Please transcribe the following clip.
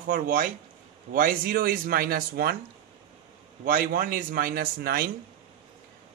For y, y0 is minus 1, y1 is minus 9.